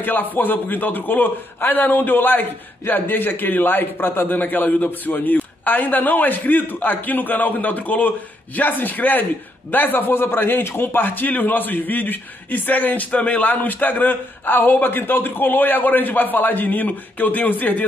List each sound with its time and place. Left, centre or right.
0.0 s a man's voice: left
13.5 s a man's voice: left